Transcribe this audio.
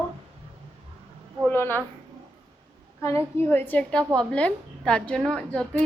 বলো না, ওখানে কি হয়েছে একটা প্রবলেম, তার জন্য যতই।